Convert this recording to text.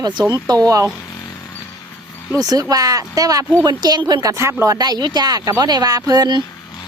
ผสมตัวเอา รู้สึกว่า แต่ว่าผู้เพิ่นเก่งเพิ่นกับทับหลอดได้อยู่จ้าก็บ่ได้ว่าเพิ่น